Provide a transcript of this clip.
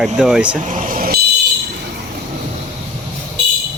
Pipe দেওয়া হয়েছে।